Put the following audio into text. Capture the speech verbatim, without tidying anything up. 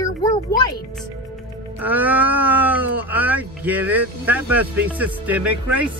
Were white. Oh, I get it. That must be systemic racism.